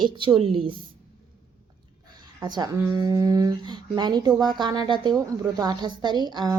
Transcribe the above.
41। আচ্ছা, ম্যানিটোবা কানাডাতেও ব্রত 28 তারিখ।